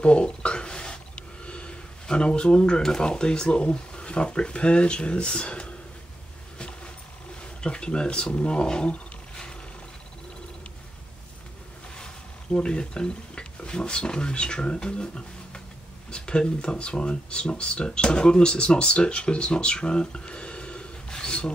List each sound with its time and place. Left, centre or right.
0.0 s a sound: left
3.6 s speech: left
7.6 s speech: left
12.5 s speech: left